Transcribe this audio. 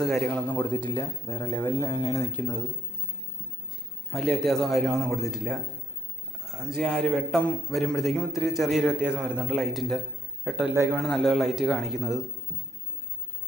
കാര്യങ്ങളൊന്നും കൊടുത്തിട്ടില്ല. വേറെ ലെവലിൽ തന്നെയാണ് നിൽക്കുന്നത്. വലിയ വ്യത്യാസവും കാര്യങ്ങളൊന്നും കൊടുത്തിട്ടില്ല. എന്നുവെച്ചാൽ ആ ഒരു വെട്ടം വരുമ്പോഴത്തേക്കും ഇത്തിരി ചെറിയൊരു വ്യത്യാസം വരുന്നുണ്ട് ലൈറ്റിന്റെ. വെട്ടം ഇല്ലായ്മയാണ് നല്ല ലൈറ്റ് കാണിക്കുന്നത്.